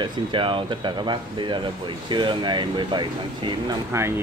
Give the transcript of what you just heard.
Xin chào tất cả các bác. Bây giờ là buổi trưa ngày 17 tháng 9 năm.